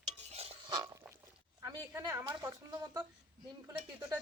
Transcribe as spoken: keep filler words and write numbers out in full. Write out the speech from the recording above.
আমি এখানে আমার পছন্দ মতো নিম ফুলের তিতোটা।